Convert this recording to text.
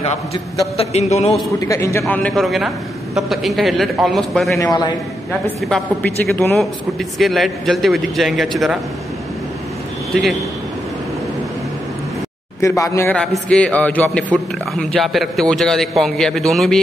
आप जब तक इन दोनों स्कूटी का इंजन ऑन नहीं करोगे ना तब तक इनका हेडलाइट ऑलमोस्ट बंद रहने वाला है। यहाँ पे सिर्फ आपको पीछे के दोनों स्कूटीज के लाइट जलते हुए दिख जाएंगे अच्छी तरह, ठीक है। फिर बाद में अगर आप इसके जो अपने फुट हम जहाँ पे रखते हैं वो जगह देख पाओगे, यहाँ पे दोनों भी।